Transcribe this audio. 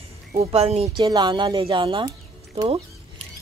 ऊपर नीचे लाना ले जाना। तो।